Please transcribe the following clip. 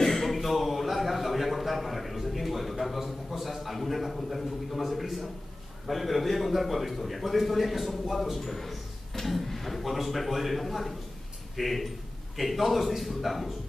Un poquito larga, la voy a cortar para que nos dé tiempo de tocar todas estas cosas. Algunas las contaré un poquito más deprisa, ¿vale? Pero voy a contar cuatro historias. Cuatro historias que son cuatro superpoderes, ¿vale? Cuatro superpoderes matemáticos que todos disfrutamos.